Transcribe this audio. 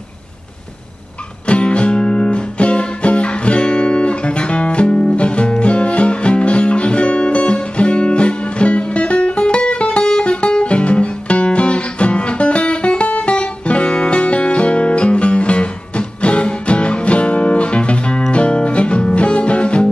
(no speech)